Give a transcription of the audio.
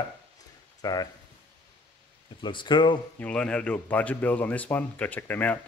So if it looks cool, you'll learn how to do a budget build on this one. Go check them out.